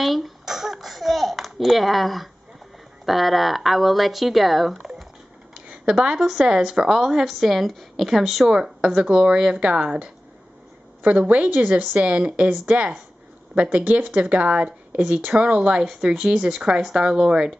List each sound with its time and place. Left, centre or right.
0.0 s a sound: centre
3.1 s speech: centre
5.7 s a woman's voice: centre
8.5 s a woman's voice: centre
11.0 s a woman's voice: right; by 17.6 s centre